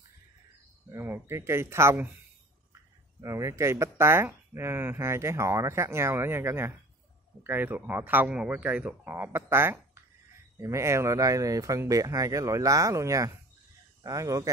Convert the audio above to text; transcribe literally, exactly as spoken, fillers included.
Một cái cây thông, một cái cây bách tán, hai cái họ nó khác nhau nữa nha cả nhà. Một cây thuộc họ thông, một cái cây thuộc họ bách tán. Thì mấy em ở đây thì phân biệt hai cái loại lá luôn nha. Đó, của cây.